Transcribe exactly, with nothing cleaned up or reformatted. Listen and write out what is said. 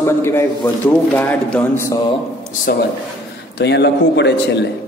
સંબંધ કહેવાય? વધુ ગાઢ ધન સહસંબંધ. તો અહીંયા લખવું પડે છેલ્લે.